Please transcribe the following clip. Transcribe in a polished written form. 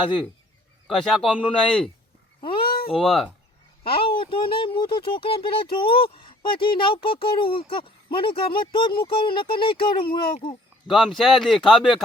છે, કશા કોમનું નહીં. હા. ઓવે. હા, તો નહીં, હું તો છોકરા પેલા જોઉં પછી એના ઉપર કરું. મને ગમે તો જ હું કરું, નકર નહીં કરું હું આખું. ગમશે દેખા.